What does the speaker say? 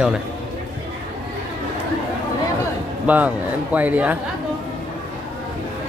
Này. Vâng, em quay đi á.